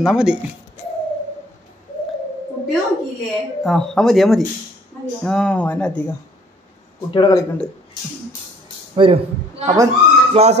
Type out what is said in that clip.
എന്നാ മതി. ആ അത് മതി, അത് മതി. ആ അതിനധികം കുട്ടികളെ കളിക്കുന്നുണ്ട്. വരൂ. അപ്പം ക്ലാസ്.